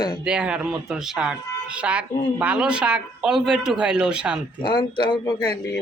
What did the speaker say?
দেখার মতন শাক, শাক ভালো শাক অল্প একটু খাইলেও শান্তি। অল্প খাইলি।